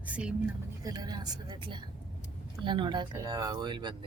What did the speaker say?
Same ನಮ್ಮನೆ colour ಅನ್ಸತೈತ್ಲ ಎಲ್ಲ ನೋಡಾಕ. ಎಲ್ಲ ಇಲ್ಲಿ ಬಂದೆ.